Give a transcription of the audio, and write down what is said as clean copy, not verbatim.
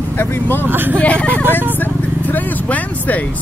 Every month. Yeah. Wednesday, today is Wednesday.